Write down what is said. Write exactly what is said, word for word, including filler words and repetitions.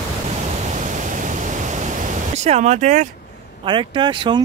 সে আমাদের আরেকটা সঙ্গী।